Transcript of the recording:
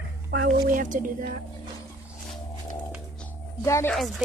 Why would we have to do that? Got it as